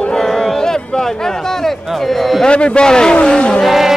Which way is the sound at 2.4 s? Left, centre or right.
Left.